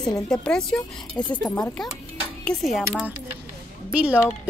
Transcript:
Excelente precio. Es esta marca que se llama Beloved.